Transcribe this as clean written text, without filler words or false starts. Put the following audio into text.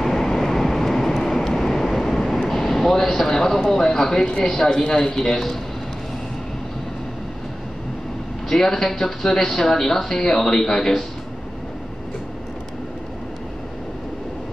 この電車は大和方面各駅停車海老名行きです。JR 線直通列車は2番線へお乗り換えです。